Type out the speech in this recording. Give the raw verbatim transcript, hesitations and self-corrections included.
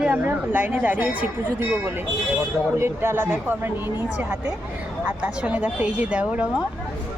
আমরা লাইনে দাঁড়িয়েছি পুজো দিব বলে। ফুলের ডালা দেখো আমরা নিয়ে নিয়েছি হাতে, আর তার সঙ্গে দেখো এই যে দেওর আমার।